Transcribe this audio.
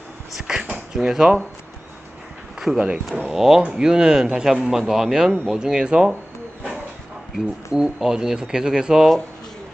스크 중에서 크가 되겠죠. U는 다시 한 번만 더 하면 뭐 중에서? U, 우, 어 중에서 계속해서.